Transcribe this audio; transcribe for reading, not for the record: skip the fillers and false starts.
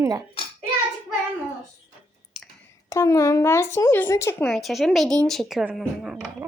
Da. Birazcık var ama olsun. Tamam, ben senin yüzünü çekmeye çalışıyorum. Bedenini çekiyorum hemen.